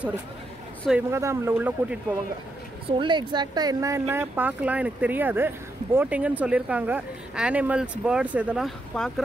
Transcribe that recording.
Sorry. So இவங்க தான் நம்மளை உள்ளே கூட்டிகிட்டு போவாங்க. ஸோ உள்ளே எக்ஸாக்டாக என்ன என்ன பார்க்கலாம் எனக்கு தெரியாது. போட்டிங்குன்னு சொல்லியிருக்காங்க. அனிமல்ஸ், பேர்ட்ஸ் இதெல்லாம் பார்க்குற.